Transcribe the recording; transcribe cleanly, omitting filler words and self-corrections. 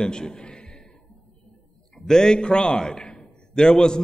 Didn't you? They cried. There was